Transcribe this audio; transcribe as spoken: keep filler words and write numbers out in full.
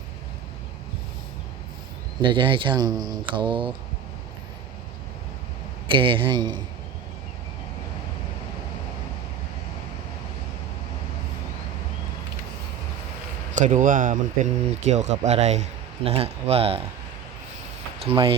เดี๋ยวจะให้ช่างเขา แก้ให้ คอยดูว่ามันเป็นเกี่ยวกับอะไรนะฮะว่า ทำไม